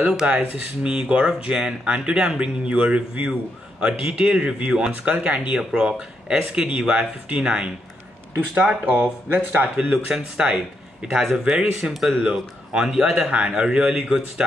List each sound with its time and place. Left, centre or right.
0.3 s speech: right
5.6 s speech: centre; by 9.7 s right
9.8 s speech: centre
12.2 s speech: centre